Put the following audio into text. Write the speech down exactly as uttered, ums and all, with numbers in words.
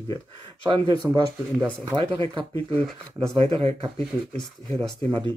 Wird. Schauen wir zum Beispiel in das weitere Kapitel. Das weitere Kapitel ist hier das Thema die